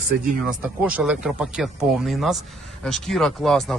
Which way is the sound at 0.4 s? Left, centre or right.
Centre.